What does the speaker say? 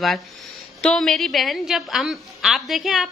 तो मेरी बहन, जब हम आप देखें, आप।